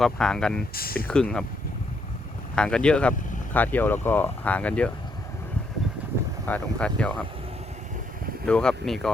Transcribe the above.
ครับห่างกันเป็นครึ่งครับ ห่างกันเยอะครับ ค่าเที่ยวแล้วก็ห่างกันเยอะ ค่าตรงค่าเที่ยวครับ ดูครับนี่ก็